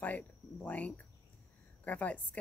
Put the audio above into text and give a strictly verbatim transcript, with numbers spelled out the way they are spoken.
Graphite blank, graphite